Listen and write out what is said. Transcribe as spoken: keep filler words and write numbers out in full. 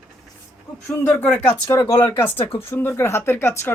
খুব সুন্দর করে কাজ করা, গলার কাজটা খুব সুন্দর করে হাতের কাজ করা।